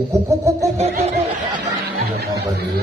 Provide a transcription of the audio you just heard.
Kuku kuku kuku kuku. Iya mah.